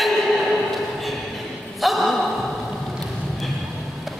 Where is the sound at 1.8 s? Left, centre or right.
Centre.